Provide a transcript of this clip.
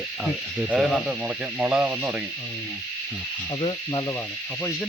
അതെ, തീർച്ചയായും. മുള വന്നു തുടങ്ങി. അത് നല്ലതാണ്. അപ്പോൾ ഇതിന്.